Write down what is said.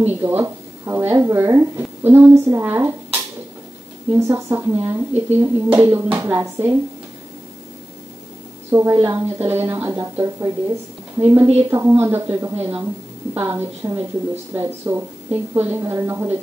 Humigot. However, unang-una sa lahat, yung saksak niya, ito yung bilog na klase. So, kailangan niya talaga ng adapter for this. May maliit akong adapter to, kaya lang pangit siya, medyo loose thread. So, thankfully, meron ako ulit.